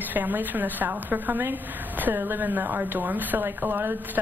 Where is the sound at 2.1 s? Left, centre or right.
Right.